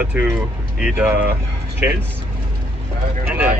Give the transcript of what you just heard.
To eat shells. And